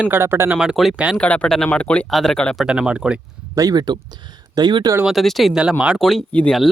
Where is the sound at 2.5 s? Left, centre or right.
Centre.